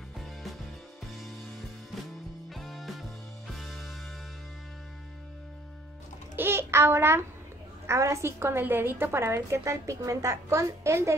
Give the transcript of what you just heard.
Y ahora sí con el dedito para ver qué tal pigmenta con el dedito.